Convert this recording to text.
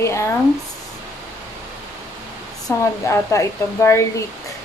Ang sangag ata ito, garlic.